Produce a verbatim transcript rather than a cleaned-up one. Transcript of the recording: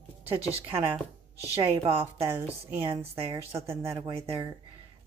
to just kind of shave off those ends there, so then that way they're